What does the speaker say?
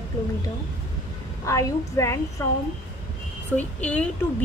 Kilometer. Ayub went from A to B.